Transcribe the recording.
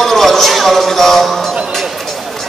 으로 와주시기 바랍니다.